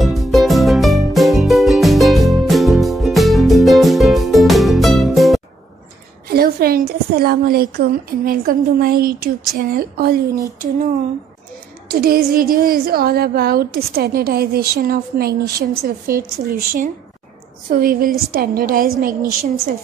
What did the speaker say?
Hello friends, Assalamu alaikum and welcome to my YouTube channel All You Need to Know. Today's video is all about the standardization of magnesium sulfate solution. So we will standardize magnesium sulfate.